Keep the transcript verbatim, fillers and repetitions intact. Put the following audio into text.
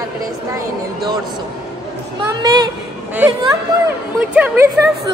Cresta en el dorso. Mami, me da mucha risa su